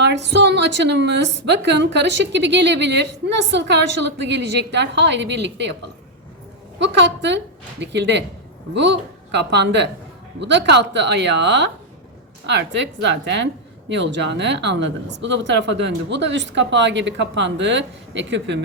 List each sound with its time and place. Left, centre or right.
0.0 s a woman's voice: right
6.7 s a woman's voice: right